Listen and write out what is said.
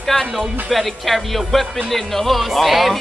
I know you better carry a weapon in the hood. Said.